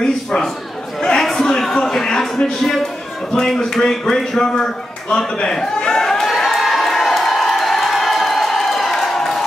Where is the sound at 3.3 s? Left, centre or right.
Centre.